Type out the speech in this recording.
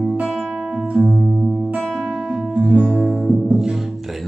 Re.